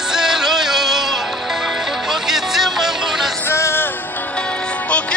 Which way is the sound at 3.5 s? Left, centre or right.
Left.